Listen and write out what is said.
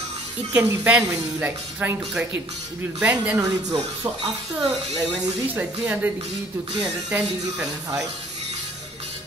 It can be bent when you like trying to crack it. It will bend, then only broke. So after, like when you reach like 300 degree to 310 degree Fahrenheit,